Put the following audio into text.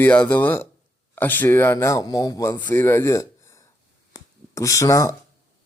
Yadav, Ashish Rana, Muhammad Siraj, Krishna.